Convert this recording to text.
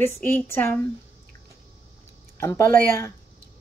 Let's eat some ampalaya.